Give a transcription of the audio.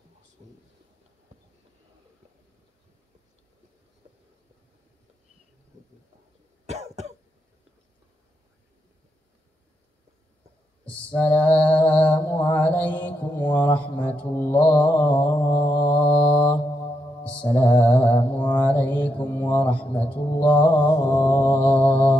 السلام عليكم ورحمة الله. السلام عليكم ورحمة الله.